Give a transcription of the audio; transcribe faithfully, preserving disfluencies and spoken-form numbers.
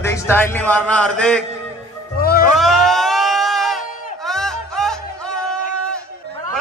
हार्दिक style नहीं मारना हार्दिक।